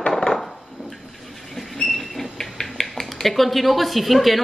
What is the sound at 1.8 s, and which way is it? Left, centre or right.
A woman's voice, centre.